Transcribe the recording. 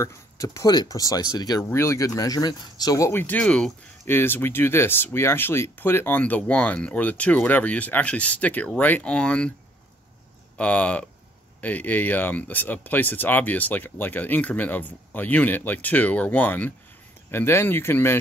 To put it precisely, to get a really good measurement. So what we do is we do this. We actually put it on the 1 or the 2 or whatever. You just actually stick it right on a place that's obvious, like an increment of a unit, like 2 or 1. And then you can